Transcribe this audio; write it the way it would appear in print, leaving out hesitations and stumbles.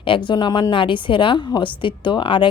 একজন আমার নারী সেরা অস্তিত্ব, আর।